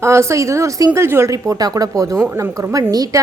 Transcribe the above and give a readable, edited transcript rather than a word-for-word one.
So இது வந்து ஒரு சிங்கிள் ஜுவல்லரி போட்டால் கூட போதும், நமக்கு ரொம்ப நீட்டாக.